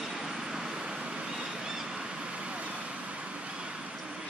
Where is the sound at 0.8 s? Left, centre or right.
Right.